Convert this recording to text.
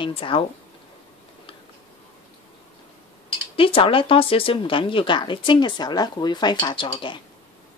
酒。啲酒呢多少少唔緊要㗎，你蒸嘅時候呢，佢會揮發咗嘅。